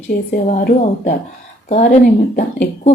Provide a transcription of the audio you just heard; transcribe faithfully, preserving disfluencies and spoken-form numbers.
చేసేవారు అవుతారు. కార్యనిమిత్తం ఎక్కువ.